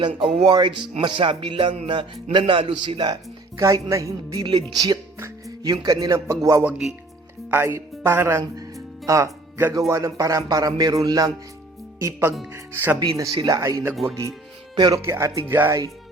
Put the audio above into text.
Awards, masabi lang na nanalo sila kahit na hindi legit yung kanilang pagwawagi, ay parang gagawa ng paraan para meron lang ipagsabi na sila ay nagwagi. Pero kay Ate Guy,